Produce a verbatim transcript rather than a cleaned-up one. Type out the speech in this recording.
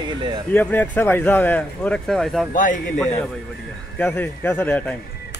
ये अपने अक्षय भाई साहब है। और अक्षय भाई साहब भाई के लिए भाई बढ़िया। कैसे कैसा रहा टाइम?